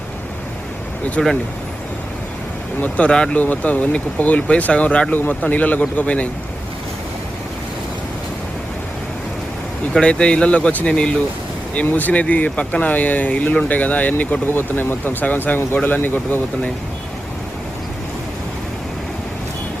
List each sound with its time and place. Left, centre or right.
1.2 s speech: centre
3.0 s speech: left
5.1 s speech: left
9.9 s speech: centre
11.9 s speech: left